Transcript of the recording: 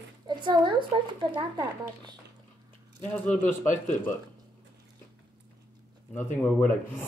It's a little spicy, but not that much. It has a little bit of spice to it, but nothing where we're like.